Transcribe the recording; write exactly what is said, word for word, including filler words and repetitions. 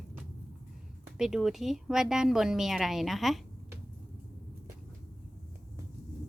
ไปดูที่ว่าด้านบนมีอะไรนะคะ